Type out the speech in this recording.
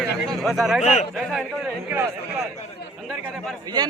అందరికీ అదే పరిస్థితి.